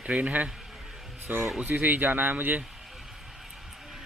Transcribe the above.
Train है, सो उसी से ही जाना है मुझे।